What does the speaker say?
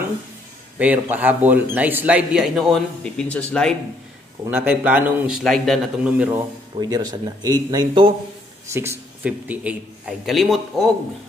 Pair pahabol na slide diya inoon, dipin sa slide. Kung nakay planong slide dan atong numero, pwede ra sad na 892 658. Ay kalimot og.